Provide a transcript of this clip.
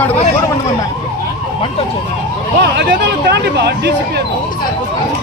దూరం ఉండమన్నా. మంట వచ్చేది. అదేదో దాండి బా డీసీపీ.